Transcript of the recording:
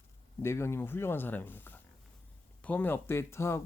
내비 형님은 훌륭한 사람이니까. 펌웨어 업데이트하고.